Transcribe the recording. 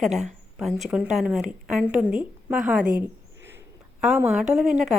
కదా, పంచుకుంటాను మరి అంటుంది మహాదేవి. ఆ మాటలు విన్న.